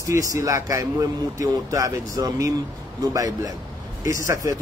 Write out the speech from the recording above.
Strese lakay mwen, m moute yon tan avèk zanmi m, nou bay blag. E se sa k fè.